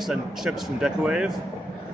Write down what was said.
And chips from Decawave.